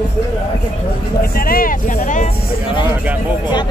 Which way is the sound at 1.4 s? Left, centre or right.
Left.